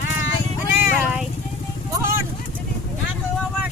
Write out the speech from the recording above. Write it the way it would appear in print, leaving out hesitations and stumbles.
Bye. Bye. Pohon.